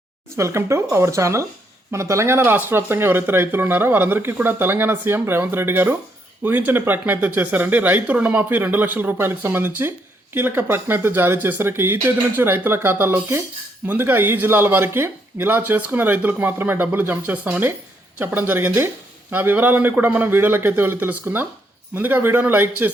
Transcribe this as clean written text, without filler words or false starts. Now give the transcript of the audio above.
Welcome to our channel. మన తెలంగాణ రాష్ట్ర వ్యాప్తంగా ఎవరైతే రైతులు ఉన్నారో వారందరికీ కూడా తెలంగాణ సీఎం రేవంత్ రెడ్డి గారు ఊహించని ప్రకటన అయితే చేశారండి. రైతు రుణమాఫీ 2 లక్షల రూపాయలకు సంబంధించి కీలక ప్రకటన అయితే జారీ చేశారు. ఇక ఈ తేదీ నుంచి రైతుల ఖాతాల్లోకి ముందుగా ఈ జిల్లాల వారికి ఇలా చేసుకున్న రైతులకు మాత్రమే డబ్బులు జమ చేస్తామని చెప్పడం జరిగింది. ఆ వివరాలన్నీ కూడా మనం వీడియోలోకి అయితే వెళ్ళి తెలుసుకుందాం. ముందుగా వీడియోను లైక్ చేసి.